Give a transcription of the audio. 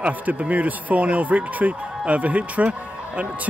After Bermuda's 4-0 victory over Hitra, and